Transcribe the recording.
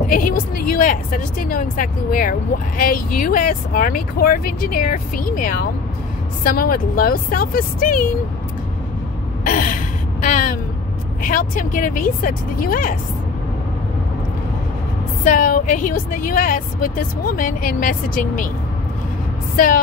And he was in the U.S. I just didn't know exactly where. A U.S. Army Corps of Engineer female, someone with low self-esteem, helped him get a visa to the U.S. So, and he was in the U.S. with this woman and messaging me. So